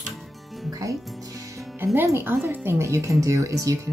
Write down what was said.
Okay? And then the other thing that you can do is you can